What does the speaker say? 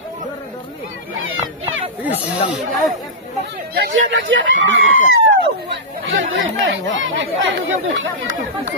Ish.